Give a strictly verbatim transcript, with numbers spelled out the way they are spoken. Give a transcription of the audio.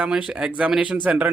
Examination centre.